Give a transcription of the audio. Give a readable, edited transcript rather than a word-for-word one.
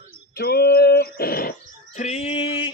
2 3.